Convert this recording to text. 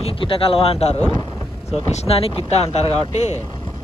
కిట్టకల్వ అంటారు. సో కృష్ణాని కిట్ట అంటారు కాబట్టి.